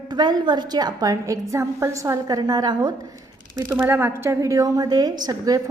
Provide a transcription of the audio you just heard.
12वरचे आपण example solve करणार आहोत. मी तुम्हाला मागच्या व्हिडिओमध्ये सगळे.